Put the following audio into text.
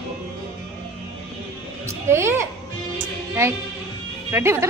Right. Ready.